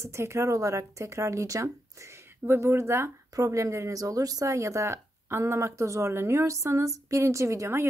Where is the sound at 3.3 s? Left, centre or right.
Right.